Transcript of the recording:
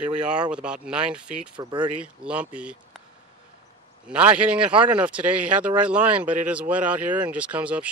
Here we are with about 9 feet for birdie, Lumpy. Not hitting it hard enough today. He had the right line, but it is wet out here and just comes up